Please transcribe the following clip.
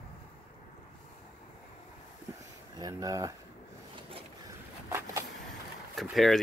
And compare